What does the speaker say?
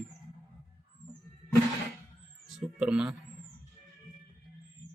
சூப்பர்மா.